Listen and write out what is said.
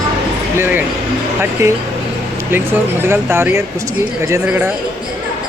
ಕ್ಲಿಯರಾಗಿ ಹೇಳಿ. ಹಟ್ಟಿ, ಲಿಂಗಸೂರು, ಮುದಗಲ್, ತಾವರಗೇರಿ, ಕುಷ್ಟಗಿ, ಗಜೇಂದ್ರಗಡ.